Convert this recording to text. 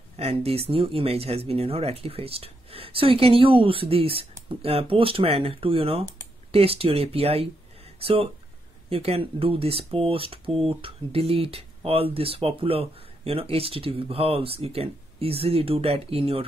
And this new image has been rightly fetched. So you can use this Postman to test your API. So you can do this post, put, delete, all these popular HTTP verbs. You can easily do that in your